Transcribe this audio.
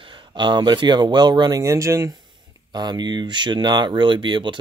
But if you have a well-running engine, you should not really be able to